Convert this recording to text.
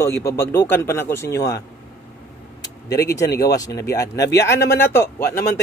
Gipabagdukan pa nako sa inyo ha. Dire gid siya ni gawas nga nabiyaan. Nabiyaan naman nato. Wa naman.